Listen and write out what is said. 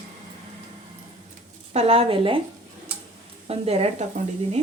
ಪಲಾವ್ ಎಲೆ ಒಂದೆರಡು ತಗೊಂಡಿದ್ದೀನಿ.